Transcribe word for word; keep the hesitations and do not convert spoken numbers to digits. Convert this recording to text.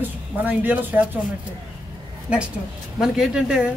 మన ఇండియాలో స్వేచ్ఛ ఉన్నట్టే. నెక్స్ట్ మనకి ఏంటంటే.